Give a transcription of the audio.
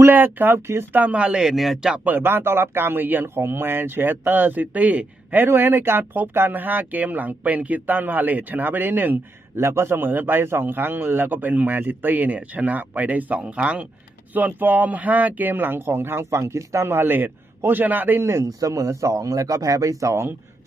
แรกครับคริสตัลพาเลซเนี่ยจะเปิดบ้านต้อนรับการมาเยือนของแมนเชสเตอร์ซิตี้ head to head ในการพบกัน 5 เกมหลังเป็นคริสตัลพาเลซชนะไปได้ 1 แล้วก็เสมอกันไป 2 ครั้ง แล้วก็เป็นแมนซิตี้เนี่ยชนะไปได้ 2 ครั้ง ส่วนฟอร์ม 5 เกมหลังของทางฝั่งคริสตัลพาเลซผู้ชนะได้ 1 เสมอ 2 แล้วก็แพ้ไป 2